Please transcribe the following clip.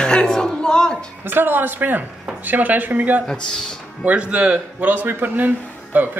That is a lot. That's not a lot of Spam. See how much ice cream you got? That's... Where's the... What else are we putting in? Oh,